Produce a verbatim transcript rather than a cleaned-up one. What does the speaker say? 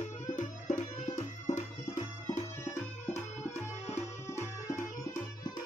(no speech)